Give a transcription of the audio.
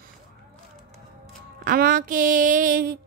আমাকে।